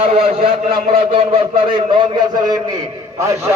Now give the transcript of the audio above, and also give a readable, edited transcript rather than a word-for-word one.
वर्षात नंबरात जाऊन बसणारे, नोंद घ्या सगळ्यांनी. हा.